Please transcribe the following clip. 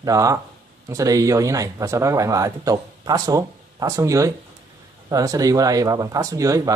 Đó, nó sẽ đi vô như thế này và sau đó các bạn lại tiếp tục paste xuống, paste xuống dưới, rồi nó sẽ đi qua đây và bạn paste xuống dưới và.